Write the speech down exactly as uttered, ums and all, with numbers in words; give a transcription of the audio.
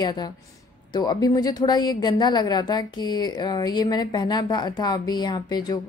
था। तो अभी मुझे थोड़ा ये गंदा लग रहा था कि ये मैंने पहना था अभी यहाँ पे जो।